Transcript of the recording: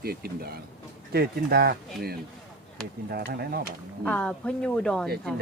เจจินดา เจจินดา แม่น เจจินดาทางไหนเนอกบัดนี้ เพิ่นอยู่อุดรค่ะ